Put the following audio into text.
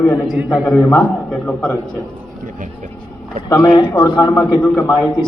અને ચિંતા કરવી એમાં કેટલો ફરક છે. તમે ઓળખાણમાં કીધું કે માહિતી.